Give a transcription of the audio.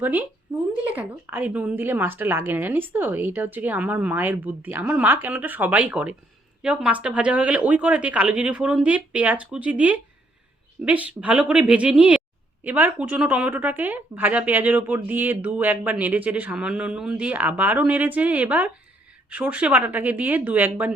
নুন দিলে কেন? আরে নুন দিলে মাছটা লাগে না জানিস তো, এইটা হচ্ছে কি আমার মায়ের বুদ্ধি। আমার মা কেন এটা সবাই করে। যাই হোক, মাছটা ভাজা হয়ে গেলে ওই কড়াইতে কালো জিরে ফোড়ন দিয়ে পেঁয়াজ কুচি দিয়ে বেশ ভালো করে ভেজে নিয়ে এবার কুচনো টমেটোটাকে ভাজা পেঁয়াজের ওপর দিয়ে দু একবার নেড়ে চেড়ে সামান্য নুন দিয়ে আবারও নেড়ে চেড়ে এবার সর্ষে বাটাটাকে দিয়ে দু একবার।